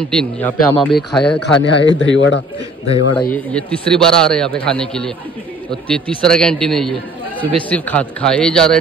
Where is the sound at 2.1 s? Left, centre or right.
Left.